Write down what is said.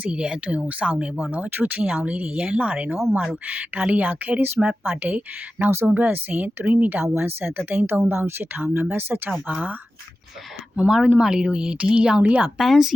စီတဲ့အသွင်ကိုစောင့်နေပေါ့နော်။ချိုချင်ရောင်လေးတွေရမ်းလှတယ်နော်မတို့ဒါလေးက Charisma Party နောက်ဆုံးထွက်အစင်3 meter 1 set 338,000နံပါတ်16ပါ။မမတို့ညီမလေးတို့ရေဒီအရောင်လေးကပန်းစီ။